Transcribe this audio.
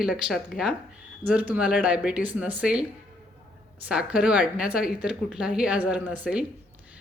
लक्षात घ्या, जर तुम्हाला डायबेटीस नसेल, साखर वाढण्याचा इतर कुठलाही आजार नसेल.